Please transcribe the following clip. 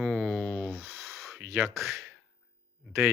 Ну, як.